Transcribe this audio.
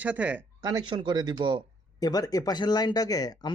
সাথে কানেকশন করে দিব। এবার এপাশের লাইনটাকে আমরা